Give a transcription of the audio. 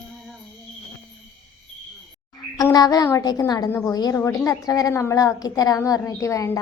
അങ്ങനെ അവരങ്ങോട്ടേക്ക് നടന്നു പോയി. റോഡിന്റെ അത്ര വരെ നമ്മൾ ആക്കിത്തരാമെന്ന് പറഞ്ഞിട്ട് വേണ്ട.